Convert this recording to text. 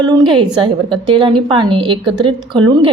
खलून घ्यायचं आहे बरं का. तेल आणि पाणी एकत्रित खलून.